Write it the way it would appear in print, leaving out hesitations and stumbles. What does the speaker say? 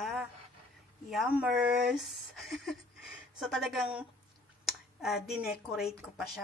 Yummers! So talagang dinecorate ko pa siya.